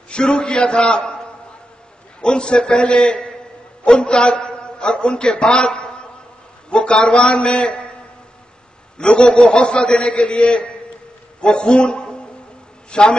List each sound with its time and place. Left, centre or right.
0.1 s a man's voice: left
2.2 s a man's voice: left
8.9 s a man's voice: left